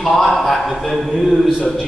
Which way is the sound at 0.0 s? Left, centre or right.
Centre.